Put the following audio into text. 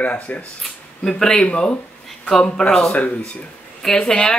Gracias. Mi primo compró. A su servicio. Que el señor.